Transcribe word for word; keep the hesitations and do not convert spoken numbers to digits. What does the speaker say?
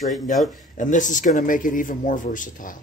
Straightened out, and this is gonna make it even more versatile.